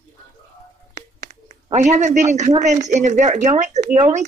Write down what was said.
I haven't been in comments in a very, the only